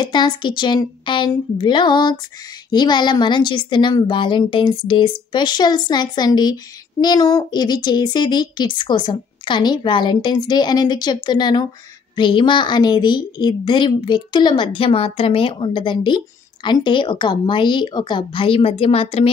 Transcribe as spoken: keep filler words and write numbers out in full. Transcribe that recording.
Shweta's kitchen and vlogs. ఇవాళ మనం చూస్తున్నాం Valentine's day special snacks అండి. నేను ఇవి చేసేది కిడ్స్ కోసం, కానీ వ్యాలంటైన్స్ డే అని ఎందుకు చెప్తున్నాను? ప్రేమ అనేది ఇద్దరి వ్యక్తుల మధ్య మాత్రమే ఉండదండి. అంటే ఒక అమ్మాయి ఒక అబ్బాయి మధ్య మాత్రమే.